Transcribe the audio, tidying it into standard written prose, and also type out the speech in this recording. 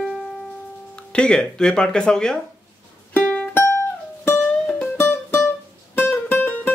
ठीक है। तो ये पार्ट कैसा हो गया?